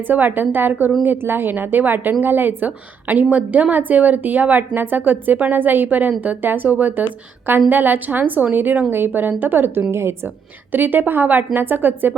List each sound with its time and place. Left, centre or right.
0.1 s a woman's voice: right